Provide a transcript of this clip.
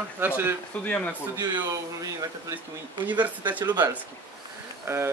Znaczy Studiujemy na KUL-u. Studiują w Lublinie na Katolickim Uniwersytecie Lubelskim.